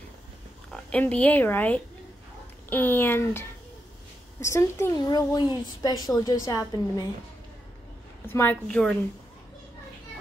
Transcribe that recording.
NBA, right? And something really special just happened to me with Michael Jordan.